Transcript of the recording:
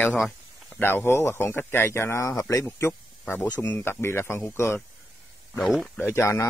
Thôi, đào hố và khoảng cách cây cho nó hợp lý một chút và bổ sung đặc biệt là phân hữu cơ đủ để cho nó.